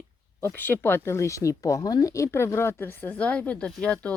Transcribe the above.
Общипати лишні пагони і прибрати все зайве до 5.